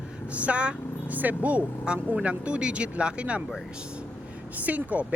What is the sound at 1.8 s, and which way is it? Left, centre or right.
Speech, centre.